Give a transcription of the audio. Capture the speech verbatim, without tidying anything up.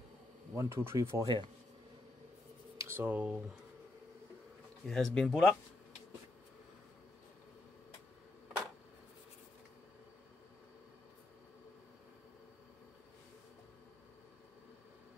one two three four here. So it has been boot up.